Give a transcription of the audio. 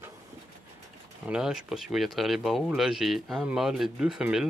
Voilà, je sais pas si vous voyez à travers les barreaux. Là, j'ai un mâle et deux femelles.